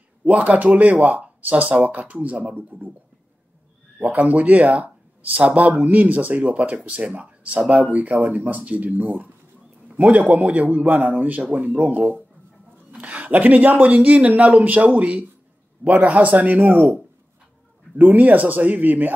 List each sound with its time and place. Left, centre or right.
0.2 s speech: right
4.2 s speech: right
17.9 s speech: right